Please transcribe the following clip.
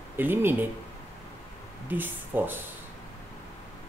Eliminate this force.